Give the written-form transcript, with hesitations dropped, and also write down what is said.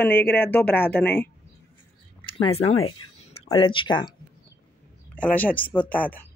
Negra dobrada, né? Mas não é. Olha de cá. Ela já desbotada.